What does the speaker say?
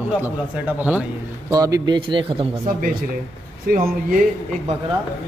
पूरा सेटअप अपना ही है। तो अभी बेच रहे, ख़त्म करना सब बेच रहे हैं, सिर्फ हम ये एक बकरा।